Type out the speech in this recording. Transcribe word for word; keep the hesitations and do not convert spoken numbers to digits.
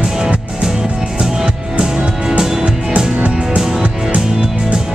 (no speech)